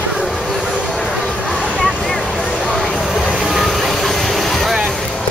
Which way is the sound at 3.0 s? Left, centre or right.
Centre.